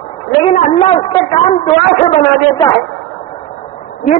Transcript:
लेकिन अल्लाह उसके काम दुआ से बना देता है। ये।